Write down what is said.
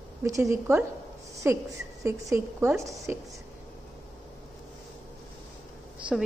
which is equal 6. 6 equals 6. So we